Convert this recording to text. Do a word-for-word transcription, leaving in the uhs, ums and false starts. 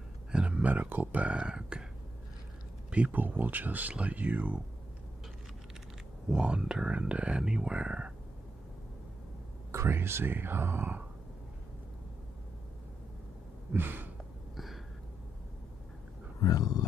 And a medical bag, people will just let you wander into anywhere. Crazy, huh?